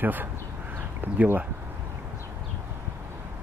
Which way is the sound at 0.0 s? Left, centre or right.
Right.